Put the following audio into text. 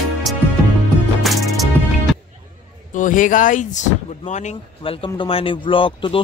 तो hey guys, good morning, welcome to my new vlog. तो